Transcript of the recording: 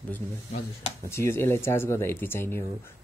बुझ्नुभयो? हजुर। यो यसलाई चार्ज गर्दा यति चाहिने हो।